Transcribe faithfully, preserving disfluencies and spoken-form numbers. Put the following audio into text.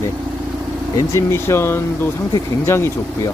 네, 엔진 미션도 상태 굉장히 좋고요.